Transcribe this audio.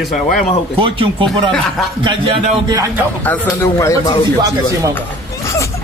Waye mahaukaci? Kokin kobra kaji ya dawo kai hanya. Asalin waye mahaukaci Maciji ba aka ce ma ba.